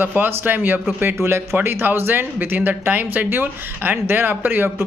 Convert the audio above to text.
The first time you have to pay 2,40,000 within the time schedule, and thereafter you have to